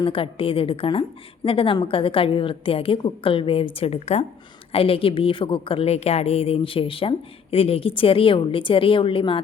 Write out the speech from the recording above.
ഒന്ന് കട്ട് ചെയ്തെടുക്കണം. എന്നിട്ട് നമുക്കത് കഴുകി വൃത്തിയാക്കി കുക്കറിൽ വേവിച്ചെടുക്കാം. അതിലേക്ക് ബീഫ് കുക്കറിലേക്ക് ആഡ് ചെയ്തതിന് ശേഷം ഇതിലേക്ക് ചെറിയ ഉള്ളി.